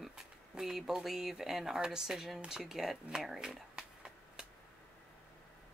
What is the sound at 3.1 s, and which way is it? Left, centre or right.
Shuffling cards, centre.